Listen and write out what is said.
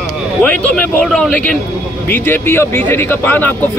वही तो मैं बोल रहा हूँ, लेकिन बीजेपी और बीजेडी का पान आपको।